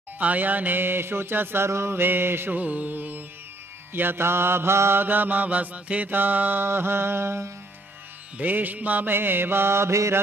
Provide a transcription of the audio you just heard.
अयनेषु च सर्वेषु यथा भागमवस्थिताः। भीष्ममेवाभिरक्षन्तु।